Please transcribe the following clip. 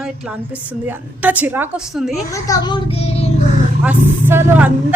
ఇట్లా అనిపిస్తుంది, అంత చిరాకు వస్తుంది అస్సలు. అందరు.